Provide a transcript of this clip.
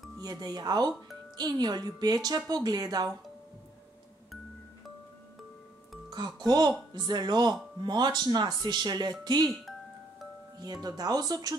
Je dejal in jo ljubeče pogledal. Kako zelo močna si šele ti, je dodal z občudovanjem.